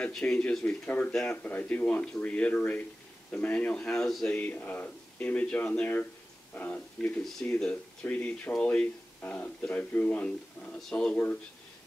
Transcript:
Changes, we've covered that, but I do want to reiterate, the manual has a image on there. You can see the 3D trolley that I drew on SolidWorks.